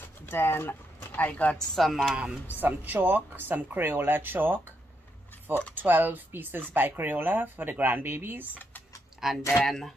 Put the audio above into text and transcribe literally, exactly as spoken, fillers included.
Then I got some, um, some chalk, some Crayola chalk for twelve pieces by Crayola for the grandbabies. And then